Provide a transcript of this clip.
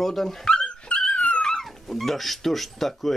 Продан. Да что ж такое?